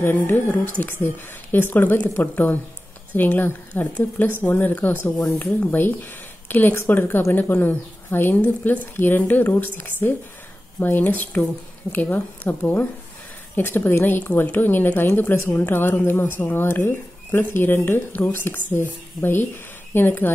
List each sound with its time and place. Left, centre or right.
0.1 s speech: left